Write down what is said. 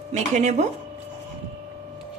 মেখে নেব।